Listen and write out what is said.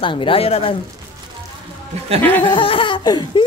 Mira, Jonathan.